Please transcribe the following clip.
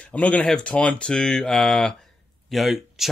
I'm not going to have time to, you know,